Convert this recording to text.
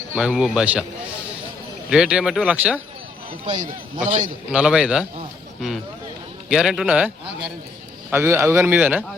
మహబూబ్ బాషా. Rate ఏమంటే 1,00,000 35, 45. 45? Guarantee ఉన్నదా? Guarantee. అవి కానీ మీవేనా?